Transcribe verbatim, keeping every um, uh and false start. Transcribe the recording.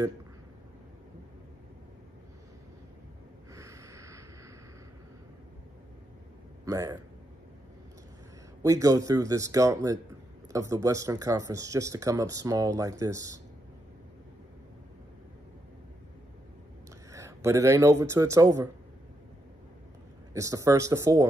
Man, we go through this gauntlet of the Western Conference just to come up small like this. But it ain't over till it's over. It's the first of four.